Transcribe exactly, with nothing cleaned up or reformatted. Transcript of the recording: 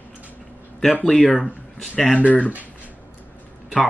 Definitely your standard